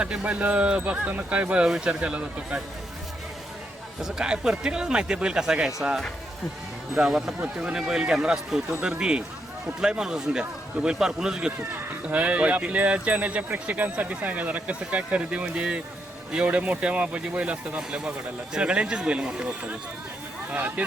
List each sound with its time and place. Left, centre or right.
0.0 s speech: centre
4.0 s speech: centre
12.0 s speech: right
20.5 s speech: right